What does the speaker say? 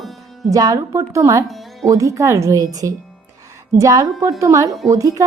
যার উপর তোমার অধিকার রয়েছে, যার উপর তোমার অধিকার।